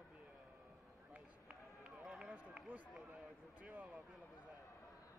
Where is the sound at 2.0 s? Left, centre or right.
Centre.